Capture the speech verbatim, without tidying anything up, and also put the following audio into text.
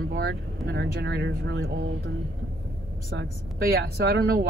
Board, and our generator is really old and sucks. But yeah, so I don't know why.